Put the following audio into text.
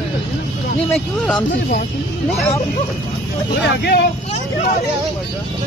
नहीं, मैं क्यों आराम से? नहीं, आप आगे आओ।